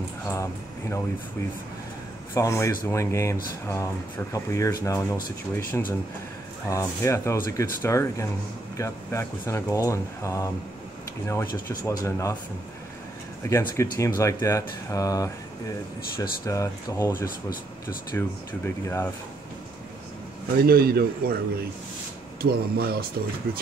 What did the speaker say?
You know, we've found ways to win games for a couple of years now in those situations, and yeah, that was a good start. Again, got back within a goal, and it just wasn't enough. And against good teams like that, it's just the hole just was just too big to get out of. I know you don't want to really dwell on milestones, but it's